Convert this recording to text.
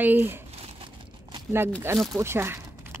Ay, nag ano po siya.